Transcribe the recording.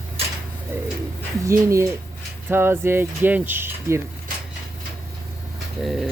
Yeni, taze, genç bir